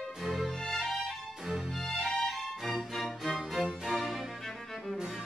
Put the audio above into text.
(no speech)